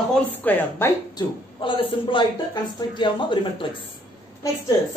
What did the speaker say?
Whole square by 2. വളരെ simple ആയിട്ട് construct ചെയ്യാവുന്ന ഒരു മെട്രിക്സ്. നെക്സ്റ്റ്.